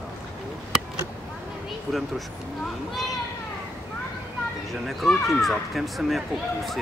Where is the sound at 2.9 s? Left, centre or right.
Centre.